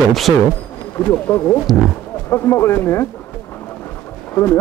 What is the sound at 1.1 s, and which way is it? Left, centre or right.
Speech, left.